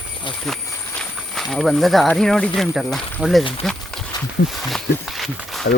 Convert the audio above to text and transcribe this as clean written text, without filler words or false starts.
Okay, ನಾವು ಬಂದ ದಾರಿ ನೋಡಿದ್ರೆ ಉಂಟಲ್ಲ, ಒಳ್ಳೇದುಂಟು. ಅದು.